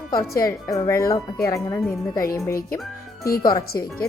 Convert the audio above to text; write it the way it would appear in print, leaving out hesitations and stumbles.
കുറച്ച് വെള്ളം ഒക്കെ ഇറങ്ങണം നിന്ന് കഴിയുമ്പോഴേക്കും തീ കുറച്ച് വയ്ക്കുക.